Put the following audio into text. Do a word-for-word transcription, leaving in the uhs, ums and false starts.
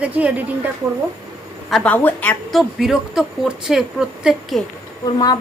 গেছি, এডিটিংটা করব। আর বাবু এত বিরক্ত করছে প্রত্যেককে, ওর মা।